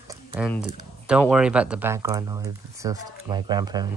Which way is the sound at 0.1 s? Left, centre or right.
Centre.